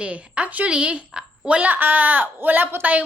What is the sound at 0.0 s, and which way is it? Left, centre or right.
A woman's voice, right.